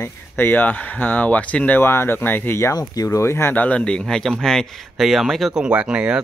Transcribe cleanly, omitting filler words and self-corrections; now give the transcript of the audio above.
Thì quạt Shindaiwa đợt này thì giá 1,5 triệu ha, đã lên điện 220. Thì mấy cái con quạt này.